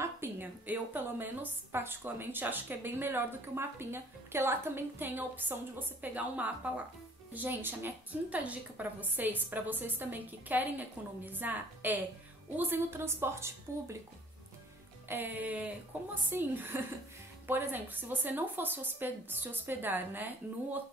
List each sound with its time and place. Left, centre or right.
0.0 s a woman's voice: right
7.3 s a woman's voice: right
15.0 s a woman's voice: right
16.3 s a woman's voice: right